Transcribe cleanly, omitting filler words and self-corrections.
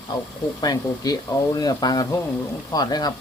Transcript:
เอาคลุกแป้งโกกิเอาเนื้อปลากระทงลงทอดเลยครับ